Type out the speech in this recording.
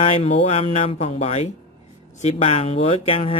2 mũ âm 5 phần 7 sẽ bằng với căn.